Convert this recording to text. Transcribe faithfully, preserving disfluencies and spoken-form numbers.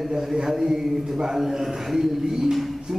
الداخلية هذه تبع التحليل البيئي. ثم.